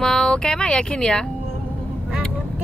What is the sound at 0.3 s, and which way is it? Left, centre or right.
Speech, left.